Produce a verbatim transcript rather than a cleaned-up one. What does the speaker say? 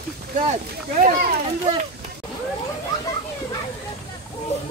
Good. Good.